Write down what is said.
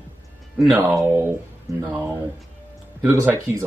No, no. He looks like he's